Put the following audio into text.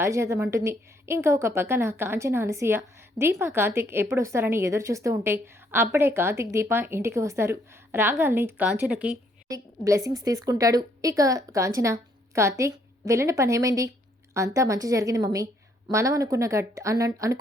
పారిజాతం అంటుంది. ఇంకా ఒక పక్కన కాంచన, అనసూయ, దీప, కార్తీక్ ఎప్పుడు వస్తారని ఎదురు చూస్తూ ఉంటే అప్పుడే కార్తీక్, దీప ఇంటికి వస్తారు. రాగాల్ని కాంచనకి బ్లెస్సింగ్స్ తీసుకుంటాడు. ఇక కాంచన, కార్తీక్ వెళ్ళిన పని ఏమైంది? అంతా మంచి జరిగింది మమ్మీ. మనం అనుకున్న.